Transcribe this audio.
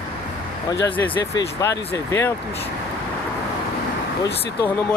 Onde a Zezé fez vários eventos. Hoje se tornou